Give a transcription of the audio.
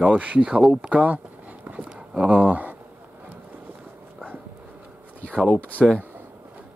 Další chaloupka. V té chaloupce.